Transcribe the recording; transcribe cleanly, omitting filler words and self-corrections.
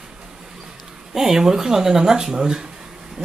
예, 머리카락 안 된다, lunch mode.